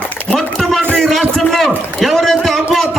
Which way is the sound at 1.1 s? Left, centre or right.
Centre.